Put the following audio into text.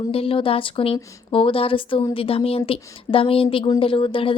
గుండెల్లో దాచుకుని ఓదారుస్తూ ఉంది దమయంతి. దమయంతి గుండెలు దడ.